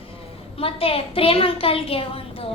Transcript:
ಮತ್ತು ಪ್ರೇಮ್ ಅಂಕಲ್ಗೆ ಒಂದು.